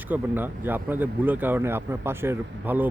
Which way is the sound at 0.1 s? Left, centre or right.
Centre.